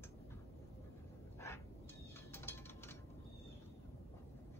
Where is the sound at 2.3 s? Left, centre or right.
Centre.